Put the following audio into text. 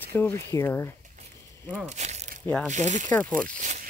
Let's go over here. Yeah, gotta be careful. It's